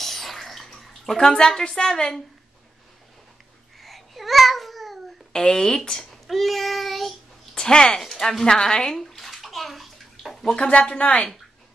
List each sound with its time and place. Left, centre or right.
0.0 s bathtub: centre
1.1 s a woman's voice: centre
3.8 s babbling: centre
5.3 s speech: centre
6.2 s child singing: centre
7.5 s speech: centre
9.0 s bathtub: centre
10.5 s speech: left